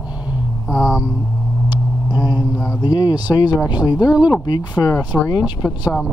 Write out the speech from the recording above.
And the ESCs are actually, they're a little big for a 3-inch, but